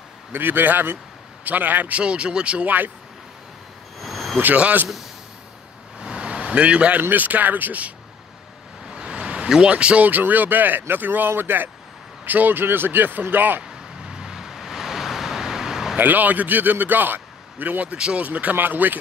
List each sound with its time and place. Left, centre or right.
0.3 s a man's voice: right
2.0 s speech: right
4.0 s a sound: centre
4.6 s speech: right
5.9 s vehicle: right
7.0 s a man's voice: right
8.9 s vehicle: centre
10.0 s a man's voice: right
13.6 s vehicle: centre
16.0 s a man's voice: right
17.9 s speech: centre
18.2 s a man's voice: right